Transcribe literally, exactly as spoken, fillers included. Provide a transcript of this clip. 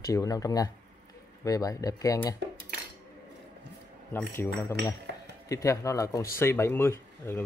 Triệu năm trăm ngàn. vê bảy đẹp keng nha. năm triệu năm trăm ngàn. Tiếp theo đó là con xê bảy mươi.